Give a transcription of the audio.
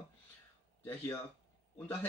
Der hier unterhält.